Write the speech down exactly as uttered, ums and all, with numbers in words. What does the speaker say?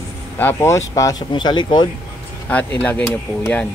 Tapos, pasok nyo sa likod at ilagay nyo po yan.